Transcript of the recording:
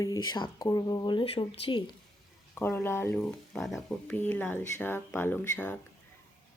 ওই শাক করবো বলে সবজি, করলা, আলু, বাঁধাকপি, লাল শাক, পালং শাক।